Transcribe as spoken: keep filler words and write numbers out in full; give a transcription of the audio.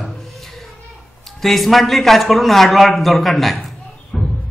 তো স্মার্টলি কাজ করুন, হার্ডওয়ার্ক দরকার নাই।